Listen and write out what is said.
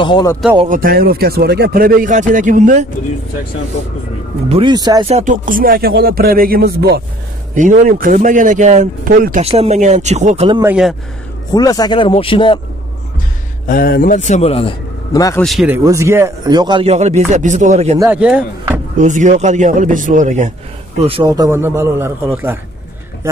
Holatda orqa tonirovkasi bor ekan. Пробег i qancha aka bunda? 189 ming. 189 ming akaxonlar пробег imiz bor. Linoleum qilinmagan ekan, pol tashlanmagan, чехол qilinmagan. Xullas akalar, mashina nima desam bo'ladi? Nima qilish kerak? O'ziga yoqadigan qilib bezatib olar ekanda aka. O'ziga yoqadigan qilib bezatib olar ekan. O'sha old tomondan balonlar holatlari.